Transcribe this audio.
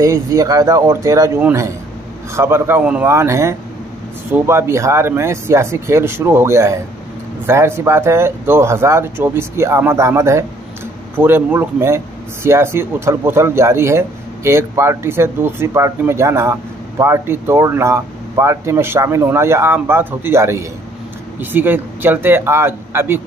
23 ज़ीक़ादा और 13 जून है। ख़बर का उन्वान है, सूबा बिहार में सियासी खेल शुरू हो गया है। ज़ाहिर सी बात है, 2024 की आमद आमद है। पूरे मुल्क में सियासी उथल पुथल जारी है। एक पार्टी से दूसरी पार्टी में जाना, पार्टी तोड़ना, पार्टी में शामिल होना यह आम बात होती जा रही है। इसी के चलते आज अभी।